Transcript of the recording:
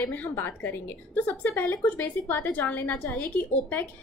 में हम बात करेंगे। तो सबसे पहले कुछ बेसिक बातें जान लेना चाहिए कि ओपेक।